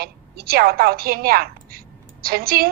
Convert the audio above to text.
一觉到天亮。曾经。